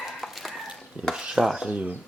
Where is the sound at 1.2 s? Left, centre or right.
Centre.